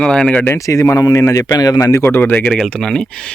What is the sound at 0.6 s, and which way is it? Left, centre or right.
Speech, left.